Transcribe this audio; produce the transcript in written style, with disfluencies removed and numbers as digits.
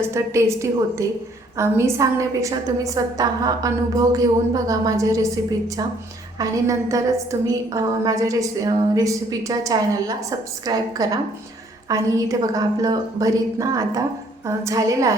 जास्त टेस्टी होते. मी सांगण्यापेक्षा तुम्ही स्वतः अनुभव घेऊन बघा माझ्या रेसिपीचा आणि नंतरच तुम्ही माझ्या रेसिपीच्या चॅनलला सबस्क्राईब करा. आणि इथे बघा, आपलं भरीत ना आता झालेलं आहे.